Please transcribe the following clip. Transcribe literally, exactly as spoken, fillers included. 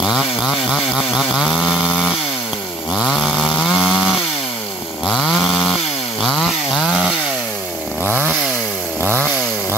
(no speech)